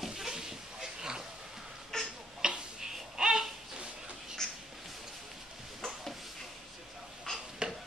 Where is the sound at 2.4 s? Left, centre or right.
Centre.